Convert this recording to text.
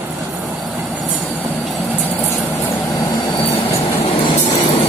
(no speech)